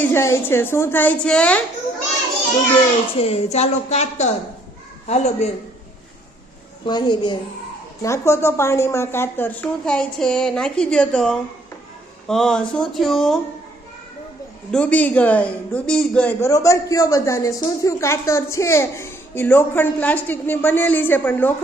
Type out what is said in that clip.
જાય છે. શું થાય છે? ડૂબે છે. ચાલો, કાતર. હાલો બેન, માહી બેન, નાખો તો પાણીમાં કાતર. શું થાય છે? નાખી દો તો. હા, શું થયું? ડૂબી ગઈ, ડૂબી ગઈ, બરોબર. કયો બધાને, શું થયું? કાતર છે એ લોખંડ પ્લાસ્ટિકની બનેલી છે, પણ લોખંડ.